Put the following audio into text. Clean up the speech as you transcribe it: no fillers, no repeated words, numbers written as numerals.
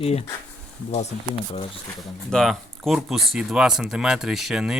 І 2 см, да, чи скільки там? Да, корпус і 2 см ще нижче.